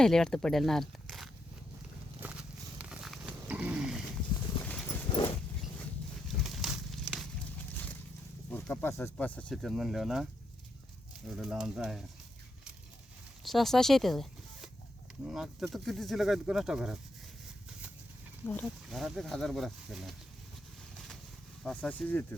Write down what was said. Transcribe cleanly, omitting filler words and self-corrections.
राहिले वाटतं पडेल नार. उरका पाच सहाशे, पाच सहाशे ते म्हणल्यावर ना एवढं लांब जाय. सहा सहाशे येते. मग तर किती शिल्लक आहेत कोणास ठाऊक घरात? घरात. घरात एक हजार भर असते ना, पाच सहाशेच येते.